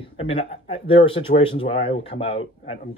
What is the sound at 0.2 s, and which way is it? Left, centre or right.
Speech, left.